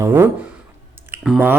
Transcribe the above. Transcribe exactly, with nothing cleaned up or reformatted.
ನಾವು. ಮಾ.